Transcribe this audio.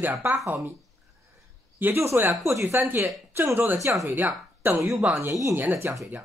.8毫米。也就是说呀，过去3天郑州的降水量等于往年一年的降水量。